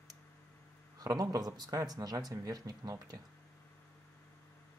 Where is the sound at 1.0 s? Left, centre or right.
Right.